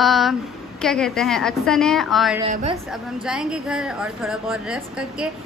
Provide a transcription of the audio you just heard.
क्या कहते हैं अक्सा ने। और बस अब हम जाएंगे घर और थोड़ा बहुत रेस्ट करके।